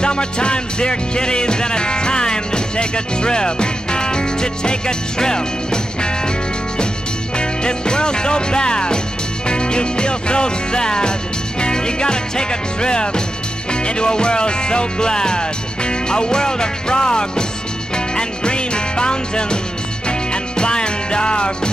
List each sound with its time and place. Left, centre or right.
0.0 s music: left
7.3 s music: left